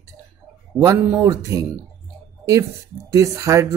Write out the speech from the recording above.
One more thing, if this